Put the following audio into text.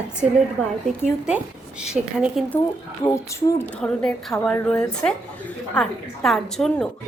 Absolute বারবিকিউতে সেখানে কিন্তু প্রচুর ধরনের খাবার রয়েছে, আর তার জন্য।